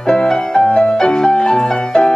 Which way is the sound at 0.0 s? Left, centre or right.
Centre.